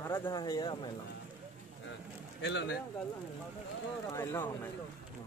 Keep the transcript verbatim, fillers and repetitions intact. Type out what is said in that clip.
Maharaja ya melo. Hello ne. Hello.